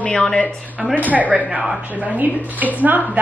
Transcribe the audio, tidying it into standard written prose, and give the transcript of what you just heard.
Me on it. I'm gonna try it right now actually, but it's not